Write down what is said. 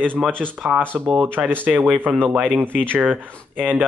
As much as possible, try to stay away from the lighting feature. And